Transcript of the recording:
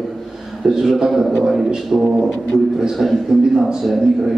То есть уже тогда говорили, что будет происходить комбинация микро-